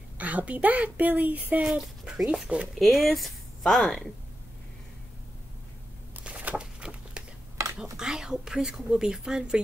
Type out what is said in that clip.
I'll be back, Billy said. Preschool is fun. Well, I hope preschool will be fun for